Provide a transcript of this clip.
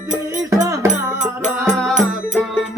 দিশাহারা।